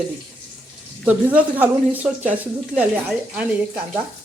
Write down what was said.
तर भिजत घालून ही स्वच्छ अशी धुतलेली आहे आणि एक कांदा.